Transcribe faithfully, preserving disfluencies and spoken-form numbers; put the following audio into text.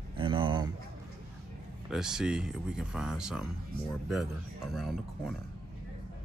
And um, let's see if we can find something more better around the corner.